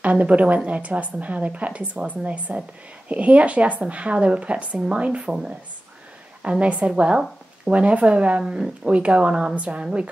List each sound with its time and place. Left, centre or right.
0.0 s a woman's voice: right
6.6 s a woman's voice: right